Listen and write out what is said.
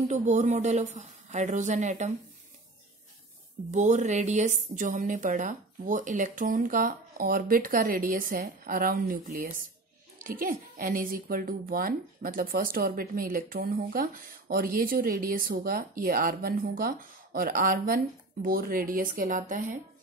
To Bohr model of hydrogen atom, Bohr radius जो हमने पढ़ा वो इलेक्ट्रॉन का ऑर्बिट का रेडियस है अराउंड न्यूक्लियस, ठीक है। N is equal to 1 मतलब फर्स्ट ऑर्बिट में इलेक्ट्रॉन होगा और ये जो रेडियस होगा ये R1 होगा और R1 Bohr radius कहलाता है।